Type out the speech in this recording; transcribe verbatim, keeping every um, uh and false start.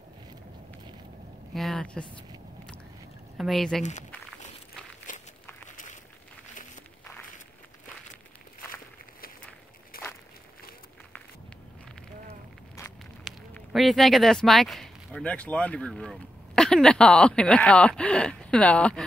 Yeah, it's just amazing. What do you think of this, Mike? Our next laundry room. No, no, no.